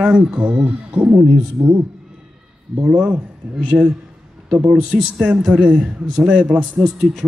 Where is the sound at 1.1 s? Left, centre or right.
Right.